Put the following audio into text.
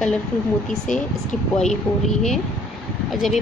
Colourful मोती से इसकी पुआई हो रही है और जब ये।